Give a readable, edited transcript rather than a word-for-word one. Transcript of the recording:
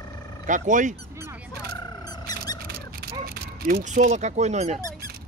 Какой? И у Ксола какой номер?